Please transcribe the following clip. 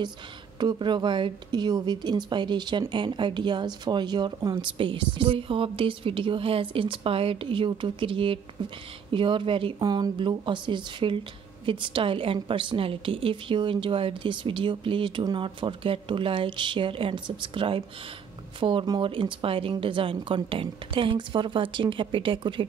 To provide you with inspiration and ideas for your own space. We hope this video has inspired you to create your very own blue oasis filled with style and personality. If you enjoyed this video, please do not forget to like, share and subscribe for more inspiring design content. Thanks for watching. Happy decorating.